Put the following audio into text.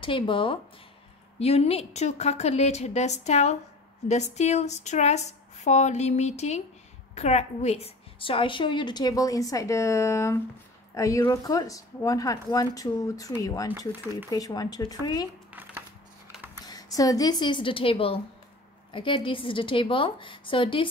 Table, you need to calculate the steel stress for limiting crack width. So I show you the table inside the Eurocodes 123, 123, page 123. So this is the table. Okay, this is the table. So this